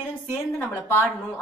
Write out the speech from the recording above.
பேரும் சேர்ந்து நம்மள பாடணும்.